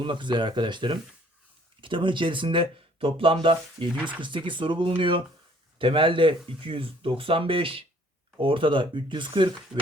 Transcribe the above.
Olmak üzere arkadaşlarım. Kitabın içerisinde toplamda 748 soru bulunuyor. Temelde 295, ortada 340 ve